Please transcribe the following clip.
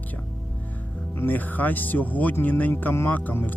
Нехай сьогодні ненька маками в